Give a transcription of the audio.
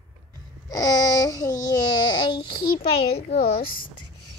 Yeah, I hit by a ghost.